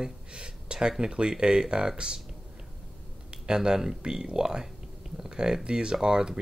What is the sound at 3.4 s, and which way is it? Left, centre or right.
Speech, centre.